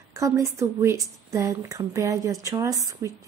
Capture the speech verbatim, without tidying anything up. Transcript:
Complete the quiz, then compare your choice with